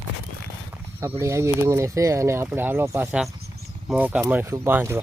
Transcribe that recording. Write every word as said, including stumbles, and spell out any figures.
આપણી આવી રીંગણી છે અને આપણે હાલો પાછા મોકા મળીશું બાંધવા.